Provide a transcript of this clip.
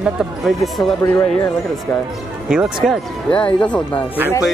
Met the biggest celebrity right here. Look at this guy. He looks good. Yeah, he does look nice.